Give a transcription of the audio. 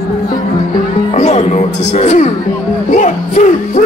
I don't even know what to say. 2, 1, 2, 3.